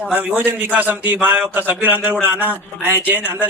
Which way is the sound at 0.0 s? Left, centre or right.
Centre.